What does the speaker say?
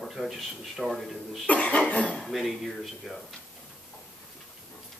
Hutchison started in this city many years ago.